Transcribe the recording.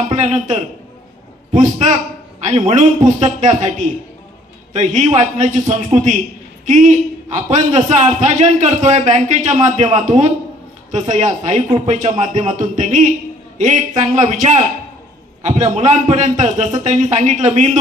संपल्यानंतर पुस्तक आणि म्हणून पुस्तक त्यासाठी. तर ही वाचनाची संस्कृती की आपण जसं अर्थार्जन करतोय बँकेच्या माध्यमातून, तसं या साई कृपेच्या माध्यमातून त्यांनी एक चांगला विचार आपल्या मुलांपर्यंत, जसं त्यांनी सांगितलं मेंदू.